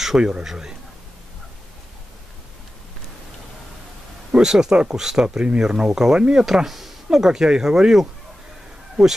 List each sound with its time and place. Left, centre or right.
0.4 s speech: centre
4.4 s speech: centre
5.2 s speech: right
6.1 s speech: right
6.4 s speech: centre